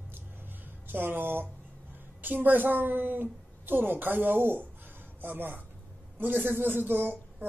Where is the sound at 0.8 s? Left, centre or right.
Right.